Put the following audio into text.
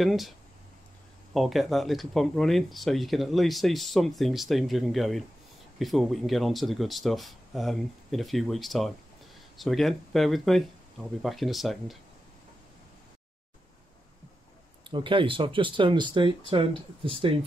And I'll get that little pump running so you can at least see something steam driven going before we can get onto the good stuff in a few weeks' time. So again, bear with me, I'll be back in a second. Okay, so I've just turned the steam